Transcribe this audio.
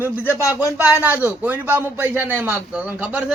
બીજે પા કોઈને પાસે ના જો, કોઈની પાસે હું પૈસા નહીં માંગતો, તને ખબર છે?